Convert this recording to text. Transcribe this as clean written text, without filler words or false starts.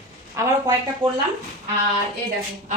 আবারও কয়েকটা করলাম। আর এই দেখো।